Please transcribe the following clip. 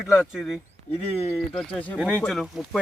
ఇట్లా వచ్చింది? ఇది ఇటు వచ్చేసి ఎన్ని ఇంచులు? 30.